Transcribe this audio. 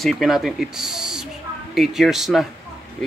Isipin natin, it's 8 years na.